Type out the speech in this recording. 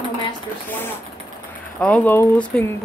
Master, so why not? All those ping.